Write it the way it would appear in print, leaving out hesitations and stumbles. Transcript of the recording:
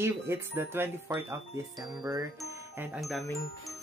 It's the 24th of December and ang daming